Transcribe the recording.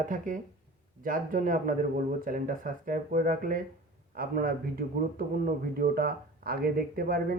থাকে, যার জন্য আপনাদের বলবো চ্যানেলটা সাবস্ক্রাইব করে রাখলে আপনারা গুরুত্বপূর্ণ ভিডিওটা আগে দেখতে পারবেন।